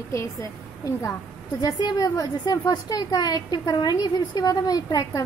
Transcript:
Case इनका। तो जैसे हम फर्स्ट का एक्टिव करवाएंगे, फिर उसके बाद हमें ट्रैक कर।